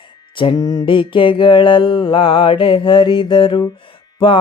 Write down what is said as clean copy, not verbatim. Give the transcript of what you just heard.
ಚಂಡಿಕೆಗಳಲ್ಲಾಡೆ ಹರಿದರು.